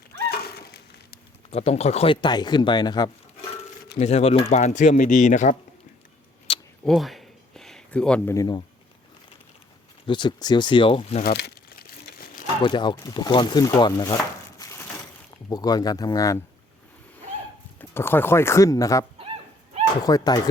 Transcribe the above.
ก็ต้องค่อยๆไต่ขึ้นไปนะครับ ไม่ใช่ว่าลุงปานเชื่อมไม่ดีนะครับ โอ้ย คืออ่อนไปนี่เนาะ รู้สึกเสียวๆนะครับ ก็จะเอาอุปกรณ์ขึ้นก่อนนะครับ อุปกรณ์การทำงาน ก็ค่อยๆขึ้นนะครับ ค่อยๆไต่ขึ้น